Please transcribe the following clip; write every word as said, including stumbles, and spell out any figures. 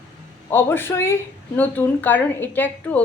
অবশ্যই নতুন, কারণ এটা একটু।